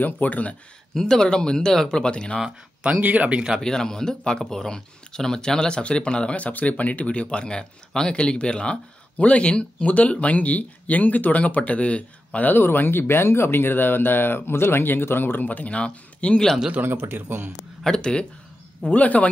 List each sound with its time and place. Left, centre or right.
0.0 s speech: left
0.9 s speech: centre
3.0 s speech: right
3.6 s speech: centre
12.4 s speech: left
16.8 s a man's voice: right
17.8 s speech: centre
18.9 s speech: left